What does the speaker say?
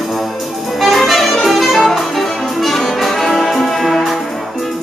(no speech)